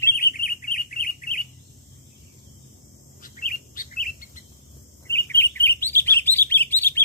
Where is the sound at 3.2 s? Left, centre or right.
Left.